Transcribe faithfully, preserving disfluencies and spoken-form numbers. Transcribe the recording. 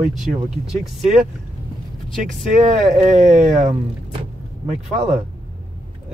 Oitiva, que tinha que ser. Tinha que ser. É, como é que fala?